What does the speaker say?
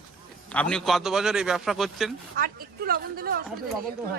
আপনি কত বছর এই ব্যবসা করছেন? আর একটু লবণ দিলে অসুবিধা নেই।